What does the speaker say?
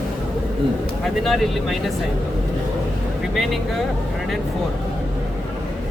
16 ಇಲ್ಲಿ ಮೈನಸ್ ಆಯಿತು, ರಿಮೈನಿಂಗ್ 104.